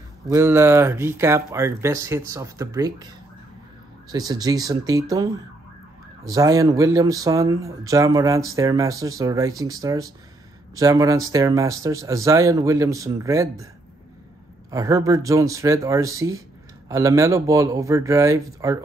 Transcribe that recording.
We'll recap our best hits of the break. So it's a Jayson Tatum, Zion Williamson, Ja Morant Stairmasters or Rising Stars, Ja Morant Stairmasters, a Zion Williamson Red, a Herbert Jones Red RC, a LaMelo Ball Overdrive,